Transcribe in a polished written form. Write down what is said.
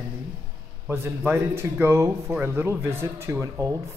Was invited to go for a little visit to an old